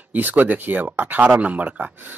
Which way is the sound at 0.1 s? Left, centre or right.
Right.